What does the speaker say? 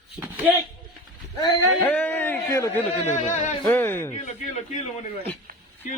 এই, কি হলো, কি হলো, কি হলো? এই। কি হলো, কি হলো, কি হলো মনির ভাই? কি?